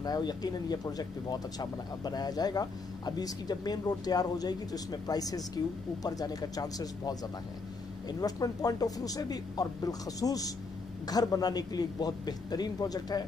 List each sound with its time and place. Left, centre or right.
0.0 s speech: centre
8.2 s speech: centre